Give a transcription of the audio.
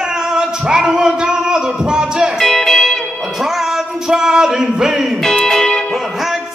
I tried to work on other projects. I tried and tried in vain. But Hank